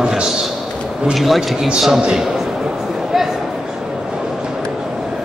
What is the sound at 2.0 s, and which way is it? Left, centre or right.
Speech, centre.